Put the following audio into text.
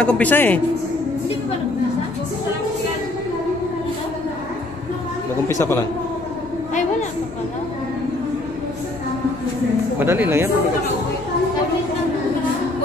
Nag-umpisa eh. Hindi pa ba nag-umpisa? Nag-umpisa pa lang. Ay, wala pa pala. Madali lang yan. Saglit lang.